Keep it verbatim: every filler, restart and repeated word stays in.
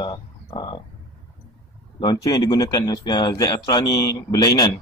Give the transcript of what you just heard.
Uh, launcher yang digunakan Xperia Z Ultra ni berlainan.